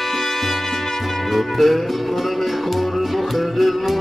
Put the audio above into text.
Yo tengo la mejor mujer del mundo.